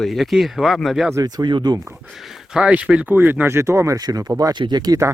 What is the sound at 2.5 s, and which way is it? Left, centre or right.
Speech, centre.